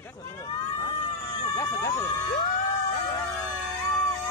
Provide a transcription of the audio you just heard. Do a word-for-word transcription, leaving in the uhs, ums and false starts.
Gas.